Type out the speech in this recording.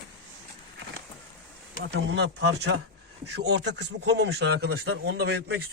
Zaten bunlar parça. Şu orta kısmı koymamışlar arkadaşlar. Onu da belirtmek istiyorum.